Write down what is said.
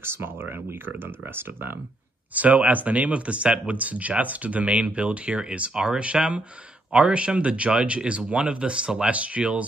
Smaller and weaker than the rest of them. So, as the name of the set would suggest, the main build here is Arishem. Arishem the Judge is one of the Celestials.